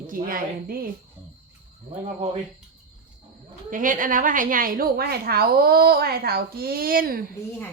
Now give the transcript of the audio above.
กี่ใหญ่อันดิ ไว้มาพอพี่ จะเฮ็ดอันนั้นว่าให้ใหญ่ลูกว่าให้เฒ่าว่าให้เฒ่ากิน ดีให้